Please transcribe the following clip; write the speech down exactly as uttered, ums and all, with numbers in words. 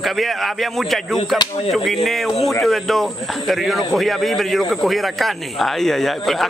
Había, había mucha yuca, mucho guineo, mucho de todo, pero yo no cogía víveres, yo lo que cogía era carne. Ay, ay, ay.